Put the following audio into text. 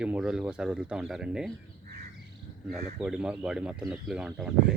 3 రోజులకు ఒకసారి వదులుతూ ఉంటారండి. అందువల్ల కోడి బాడీ మొత్తం నొప్పులుగా ఉంటూ ఉంటుంది.